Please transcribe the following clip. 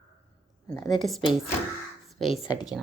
എന്നിട്ട് space space അടിക്കണം.